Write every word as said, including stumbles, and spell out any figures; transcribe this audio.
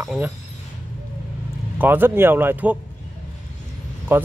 Nhé. Có rất nhiều loài thuốc. Có.